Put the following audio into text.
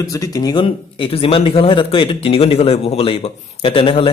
যদি তিনিগুণ, এইটো যিমান দীঘল হয়, তাতকৈ এইটো তিনিগুণ দীঘল হ'ব লাগিব। তেনেহ'লে।